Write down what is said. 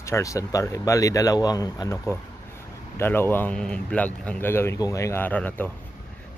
Charleston Park. Bali, dalawang ano ko, dalawang vlog ang gagawin ko ngayong araw na to.